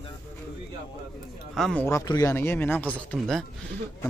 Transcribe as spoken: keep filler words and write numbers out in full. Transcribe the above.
Hamma o'rab turganiga men ham qiziqdim-da.